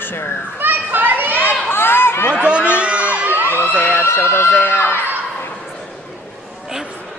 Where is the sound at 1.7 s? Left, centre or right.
Left.